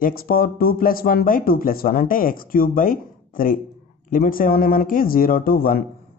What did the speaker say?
X power 2 plus 1 by 2 plus 1 అంటే x cube by 3. Limits ఏమున్నాయి మనకి? 0 to 1.